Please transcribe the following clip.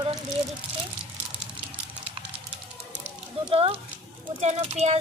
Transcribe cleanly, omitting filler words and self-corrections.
দিয়ে দিচ্ছি। দুটো কুচানো পেঁয়াজ।